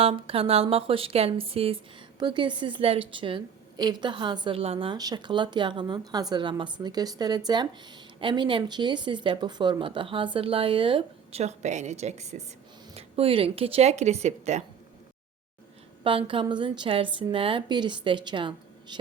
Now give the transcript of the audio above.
Kanalıma xoş gəlmisiniz. Bugün sizlər üçün evdə hazırlanan şokolad yağının hazırlanmasını göstərəcəm. Əminəm ki, siz də bu formada hazırlayıb çox bəyənəcəksiniz. Buyurun, keçək reseptə. Bankamızın içərisinə 1 stəkan.